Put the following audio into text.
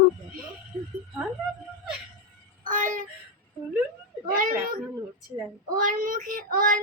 দেখো, এখনো নড়ছে দেখো। ওর মুখে ওর।